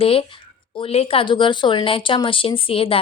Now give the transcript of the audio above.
ओले काजूगर सोलण्याच्या मशीन येदार.